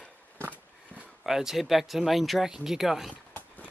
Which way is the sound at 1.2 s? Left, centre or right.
Centre.